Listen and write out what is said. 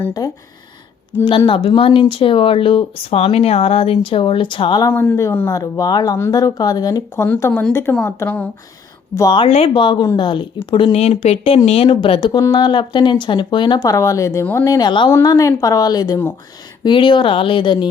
అంటే నన్ను అభిమానించే వాళ్ళు, స్వామిని ఆరాధించే వాళ్ళు చాలామంది ఉన్నారు. వాళ్ళందరూ కాదు కానీ కొంతమందికి మాత్రం వాళ్ళే బాగుండాలి. ఇప్పుడు నేను పెట్టే, నేను బ్రతుకున్నా లేకపోతే నేను చనిపోయినా పర్వాలేదేమో, నేను ఎలా ఉన్నా నేను పర్వాలేదేమో, వీడియో రాలేదని.